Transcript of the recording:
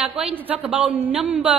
Are going to talk about number.